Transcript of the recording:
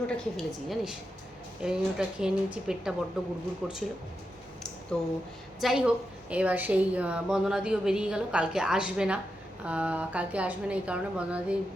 ওটা খেয়ে ফেলেছি জানিস, ওটা খেয়ে নিয়েছি, পেটটা বড্ড গুড়গুড় করছিল। তো যাই হোক, এবার সেই বন্দনাদিও বেরিয়ে গেল, কালকে আসবে না, কালকে আসবে না এই কারণে বন্দনাদি।